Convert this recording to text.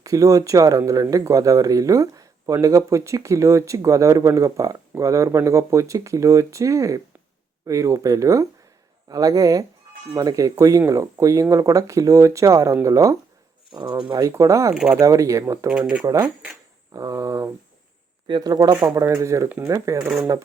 Kilo వచ్చి 600 అండి Godavari reel. పండుగప్పు వచ్చి కిలో వచ్చి గోదావరి పండుగప్ప వచ్చి కిలో వచ్చి 1000 రూపాయలు. అలాగే మనకి కొయ్యింగులు కూడా కిలో వచ్చి 600. అవి కూడా గోదావరియే మొత్తం అన్నీ కూడా. పీతలు కూడా పంపడం అయితే జరుగుతుంది. పీతలు ఉన్నప్పుడు.